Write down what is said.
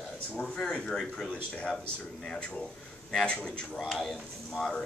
So we're very, very privileged to have this sort of naturally dry and moderate.